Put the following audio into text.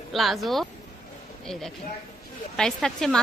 Palazzo, এই দেখেন, price থাকছে।